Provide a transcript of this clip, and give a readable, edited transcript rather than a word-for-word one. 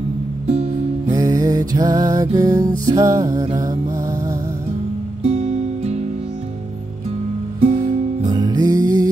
내 작은 사람아, 멀리.